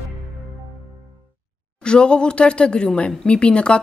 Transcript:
Ժողովուրդ թերթը գրում է. ՄԻՊ-ի նկատմամբ։